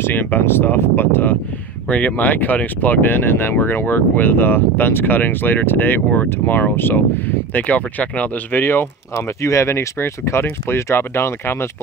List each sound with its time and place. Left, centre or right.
0.0 s speech: left
1.9 s speech: left
8.6 s speech: left